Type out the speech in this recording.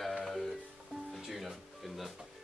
Juno in the.